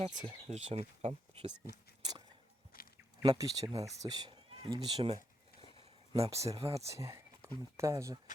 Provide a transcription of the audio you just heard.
Pracy życzę Wam wszystkim. Napiszcie do nas coś i liczymy na obserwacje, komentarze.